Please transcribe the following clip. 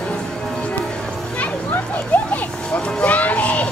Daddy, what? I did it! Daddy!